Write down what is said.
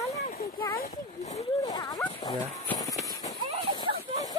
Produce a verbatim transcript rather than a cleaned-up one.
Ya.